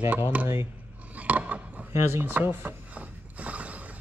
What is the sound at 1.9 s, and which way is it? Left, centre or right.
Speech, right.